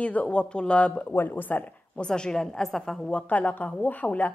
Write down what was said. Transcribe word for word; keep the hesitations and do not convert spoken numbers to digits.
والطلاب والأسر، مسجلا أسفه وقلقه حول.